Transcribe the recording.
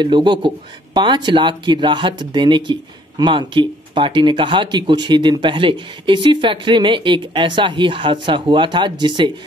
लोगों को 5 लाख की राहत देने की मांग की। पार्टी ने कहा कि कुछ ही दिन पहले इसी फैक्ट्री में एक ऐसा ही हादसा हुआ था जिसे